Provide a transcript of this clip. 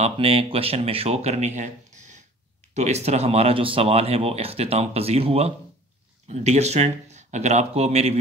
आपने क्वेश्चन में शो करनी है। तो इस तरह हमारा जो सवाल है वो इख्तिताम पज़ीर हुआ। डियर स्टूडेंट, अगर आपको मेरी